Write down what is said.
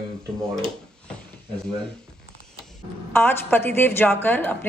Tomorrow as well. आज पतिदेव जाकर अपने।